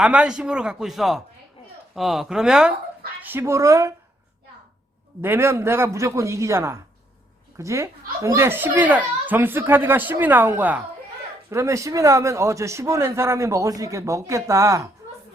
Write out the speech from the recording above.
나만 15를 갖고 있어. 그러면 15를 내면 내가 무조건 이기잖아. 그지? 근데 점수 카드가 10이 나온 거야. 그러면 10이 나오면 저 15 낸 사람이 먹을 수 있게 먹겠다.